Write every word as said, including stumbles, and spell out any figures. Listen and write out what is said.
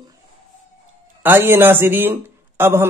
आइए नाज़रीन, अब हम।